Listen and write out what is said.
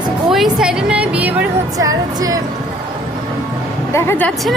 ওই সাইডে না বিয়ে বাড়ি হচ্ছে, আর হচ্ছে দেখা যাচ্ছে না।